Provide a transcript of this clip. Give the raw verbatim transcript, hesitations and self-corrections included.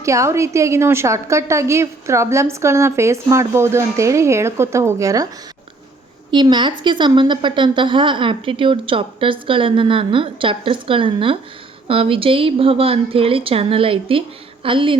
ಯಾವ ರೀತಿಯಾಗಿ ನಾವು ಶಾರ್ಟ್ಕಟ್ಟಾಗಿ ಪ್ರಾಬ್ಲಮ್ಸ್ಗಳನ್ನ ಫೇಸ್ ಮಾಡ್ಬೋದು ಅಂತೇಳಿ ಹೇಳ್ಕೊತಾ ಹೋಗ್ಯಾರ. ಈ ಮ್ಯಾಥ್ಸ್ಗೆ ಸಂಬಂಧಪಟ್ಟಂತಹ ಆ್ಯಪ್ಟಿಟ್ಯೂಡ್ ಚಾಪ್ಟರ್ಸ್ಗಳನ್ನು ನಾನು ಚಾಪ್ಟರ್ಸ್ಗಳನ್ನು ವಿಜಯೀ ಭವ ಅಂಥೇಳಿ ಚಾನಲ್ ಐತಿ, ಅಲ್ಲಿ.